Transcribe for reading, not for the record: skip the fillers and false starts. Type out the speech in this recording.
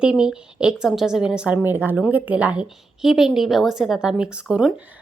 ते मी 1 चमचा चवीनुसार मीठ घालून घेतलेलं आहे. ही भेंडी व्यवस्थित आता मिक्स करून.